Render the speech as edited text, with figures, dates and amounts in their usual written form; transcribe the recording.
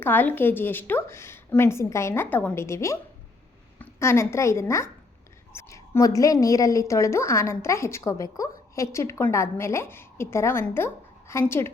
1/4 kgಯಷ್ಟು ಮೆಣಸಿನ್ಕಾಯನ್ನು ತೊಗೊಂಡಿದ್ದೀವಿ. ಆನಂತರ ಇದನ್ನು ಮೊದಲೇ ನೀರಲ್ಲಿ ತೊಳೆದು ಆನಂತರ ಹೆಚ್ಕೋಬೇಕು. ಹೆಚ್ಚಿಟ್ಕೊಂಡಾದಮೇಲೆ ಈ ಥರ ಒಂದು.